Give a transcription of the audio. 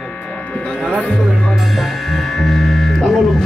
딴 걸로.